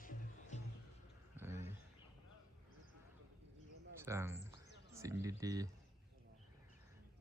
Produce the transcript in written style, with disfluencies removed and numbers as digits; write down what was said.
สร้างสิ่งดีๆ